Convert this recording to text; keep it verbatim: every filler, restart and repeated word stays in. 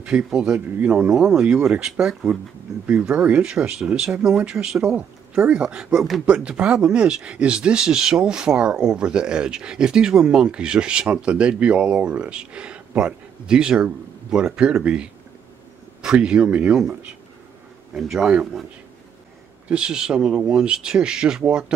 People that, you know, normally you would expect would be very interested in this have no interest at all. Very hard. But, but, but the problem is, is this is so far over the edge. If these were monkeys or something, they'd be all over this. But these are what appear to be pre-human humans and giant ones. This is some of the ones Tish just walked